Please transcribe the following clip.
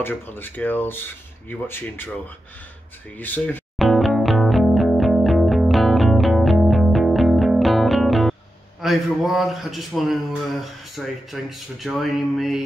I'll jump on the scales. You watch the intro. See you soon. Hi everyone, I just want to say thanks for joining me.